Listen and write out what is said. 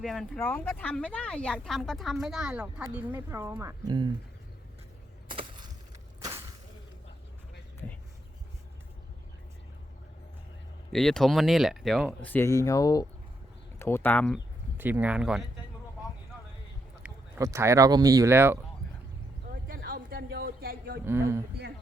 มันพร้อมก็ทำไม่ได้ อยากทำก็ทำไม่ได้หรอกถ้าดินไม่พร้อมอ่ะ อืม เดี๋ยวจะถมวันนี้แหละ เดี๋ยวเสียฮีเขา โทรตามทีมงานก่อน รถไถเราก็มีอยู่แล้ว เออจันอมจันโยใจโย อืม